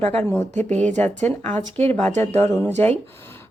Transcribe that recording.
টাকার মধ্যে পেয়ে যাচ্ছেন আজকের বাজার দর অনুযায়ী।